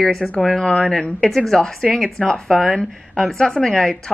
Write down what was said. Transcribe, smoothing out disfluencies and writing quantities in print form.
Is going on, and it's exhausting. It's not fun. It's not something I